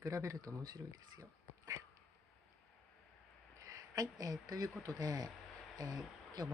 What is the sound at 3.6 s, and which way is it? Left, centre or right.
Speech, right.